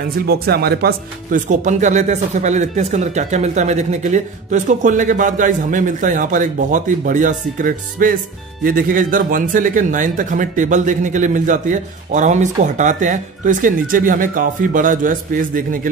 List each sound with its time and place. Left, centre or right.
0.3 s speech: right